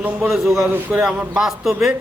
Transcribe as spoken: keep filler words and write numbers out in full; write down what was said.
নম্বরে যোগাযোগ করে আমার বাস্তবে।